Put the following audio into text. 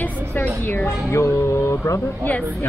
Third year. Your brother? Yes.